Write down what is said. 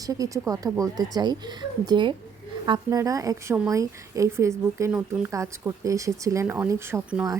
কিছু কথা বলতে চাই যে আপনারা এক সময় এই ফেসবুকে নতুন কাজ করতে এসেছিলেন, অনেক স্বপ্ন।